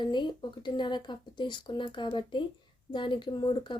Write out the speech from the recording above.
1.5 cup తీసుకున్నా కాబట్టి దానికి 3 కప్పులు.